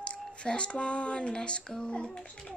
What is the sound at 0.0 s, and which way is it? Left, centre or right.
Speech, left.